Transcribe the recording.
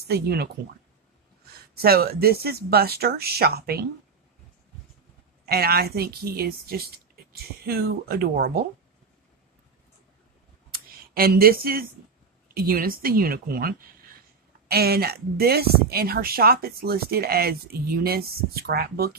The Unicorn. So this is Buster Shopping, and I think he is just too adorable. And this is Eunice the Unicorn. And this, in her shop, it's listed as Eunice Scrapbook.